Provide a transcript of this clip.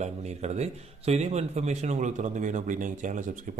Plan பண்ணியிருக்கிறது. So இதே மாதிரி இன்ஃபர்மேஷன் உங்களுக்கு தொடர்ந்து வேணும் அப்படின்னா எங்கள் சேனலை சப்ஸ்கிரைப்.